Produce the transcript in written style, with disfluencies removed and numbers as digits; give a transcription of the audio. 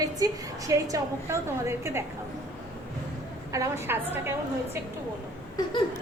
সেই চমকটাও তোমাদেরকে দেখাবো। আর আমার সাজটা কেমন হয়েছে একটু বলো।